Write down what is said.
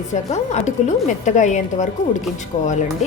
వేసాక అటుకులు మెత్తగా అయ్యేంత వరకు ఉడికించుకోవాలండి.